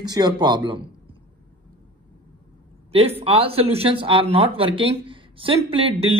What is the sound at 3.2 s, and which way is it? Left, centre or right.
Speech, right.